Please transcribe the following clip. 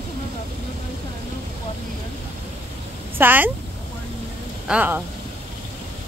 Saan? Oo.